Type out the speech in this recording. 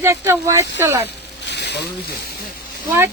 একটা white colour, white.